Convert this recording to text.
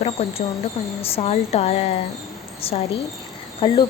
அப்புறம் கொஞ்சோண்டு கொஞ்சம் சால்ட், சாரி, கல்.